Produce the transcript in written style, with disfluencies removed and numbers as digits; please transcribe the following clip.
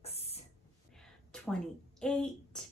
28.